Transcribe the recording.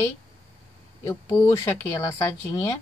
Eu puxo aqui a laçadinha.